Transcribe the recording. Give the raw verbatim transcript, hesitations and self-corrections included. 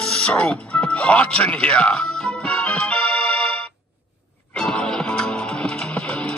So hot in here.